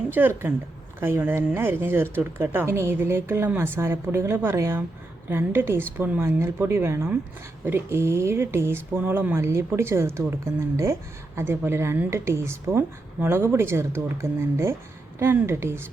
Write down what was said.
ചേർക്കുന്നുണ്ട്. കൈ കൊണ്ട് തന്നെ അരിഞ്ഞ് ചേർത്ത് കൊടുക്കുക കേട്ടോ. ഇനി ഇതിലേക്കുള്ള മസാലപ്പൊടികൾ പറയാം. 2 ടീസ്പൂൺ മഞ്ഞൾപ്പൊടി വേണം. ഒരു 7 ടീസ്പൂണോളം മല്ലിപ്പൊടി ചേർത്ത് കൊടുക്കുന്നുണ്ട്. അതേപോലെ 2 ടീസ്പൂൺ മുളക് പൊടി ചേർത്ത് കൊടുക്കുന്നുണ്ട്. 2 ടീസ്പൂൺ.